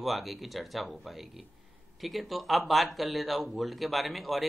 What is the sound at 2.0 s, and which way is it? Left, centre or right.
A man's voice, centre.